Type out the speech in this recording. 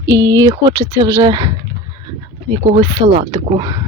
І хочеться вже якогось салатику.